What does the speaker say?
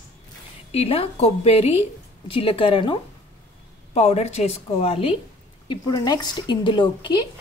ఇలా కొబ్బరి జీలకర్రను పౌడర్ చేసుకోవాలి. ఇప్పుడు నెక్స్ట్ ఇందులోకి